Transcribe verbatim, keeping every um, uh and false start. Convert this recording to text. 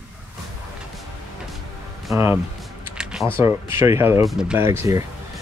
Um, also show you how to open the bags here.